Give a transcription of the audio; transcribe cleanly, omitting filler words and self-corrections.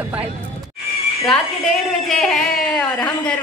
Bye. रात के 1:30 बजे है और हम घर।